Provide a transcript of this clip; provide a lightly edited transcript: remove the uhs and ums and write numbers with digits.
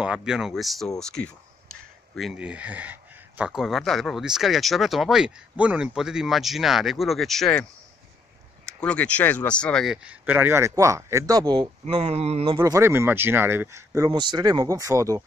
Abbiano questo schifo. Quindi fa come, guardate, proprio discarica a cielo aperto, ma poi voi non potete immaginare quello che c'è sulla strada per arrivare qua, e dopo non ve lo faremo immaginare, ve lo mostreremo con foto.